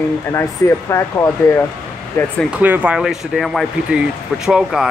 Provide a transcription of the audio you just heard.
And I see a placard there that's in clear violation of the NYPD patrol guide.